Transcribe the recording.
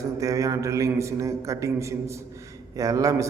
தேவையான drilling machine, cutting machines எல்லா machine.